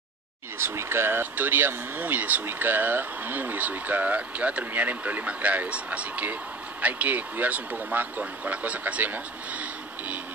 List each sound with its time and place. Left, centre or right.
0.6 s speech: right